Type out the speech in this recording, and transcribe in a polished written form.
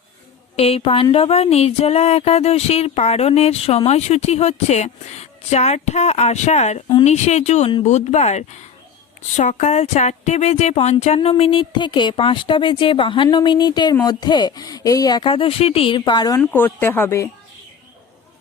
এই পাণ্ডবা নির্জলা একাদশীর পালনের সময়সূচি হচ্ছে 4ঠা আষাঢ় 19শে জুন বুধবার সকাল 4টে বেজে 55 মিনিট থেকে 5টা বেজে 52 মিনিটের মধ্যে এই একাদশীটির পালন করতে হবে।